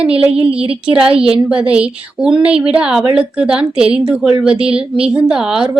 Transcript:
நிலையில் இருக்கிறாய் என்பதை உன்னை விட அவளுக்கு தான் தெரிந்து கொள்வதில் மிகுந்த ஆர்வம்.